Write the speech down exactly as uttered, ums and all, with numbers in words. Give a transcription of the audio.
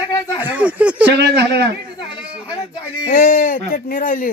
सगळं झालं. सगळं झालं ना? मीठ झालं, हळद झाली. ए, चटणी राहिली.